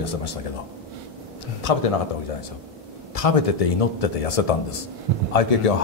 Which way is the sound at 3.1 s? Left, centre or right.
Left.